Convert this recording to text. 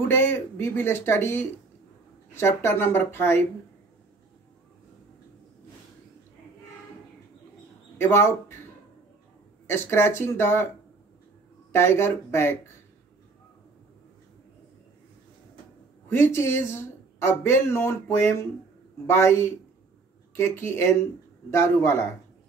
Today we will study chapter number 5 about scratching the tiger back, which is a well-known poem by Keki N. Daruwala.